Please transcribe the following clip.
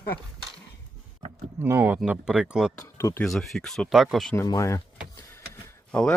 Ну от, наприклад, тут ізофіксу також немає. Але